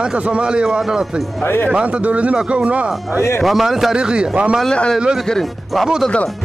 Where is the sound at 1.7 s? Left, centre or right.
Right.